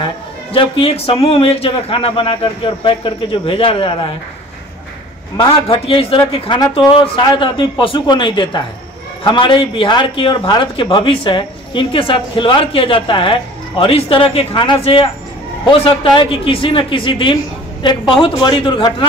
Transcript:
है, जबकि एक समूह में एक जगह खाना बना करके और पैक करके जो भेजा जा रहा है, महा घटिया। इस तरह के खाना तो शायद आदमी पशु को नहीं देता है। हमारे बिहार के और भारत के भविष्य है, इनके साथ खिलवाड़ किया जाता है और इस तरह के खाना से हो सकता है कि किसी न किसी दिन एक बहुत बड़ी दुर्घटना।